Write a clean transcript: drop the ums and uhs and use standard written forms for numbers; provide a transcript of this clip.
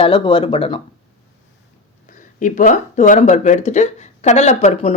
அளவுக்கு வறுபடணும். இப்போது துவரம் பருப்பு எடுத்துகிட்டு கடலைப்பருப்புன்னு.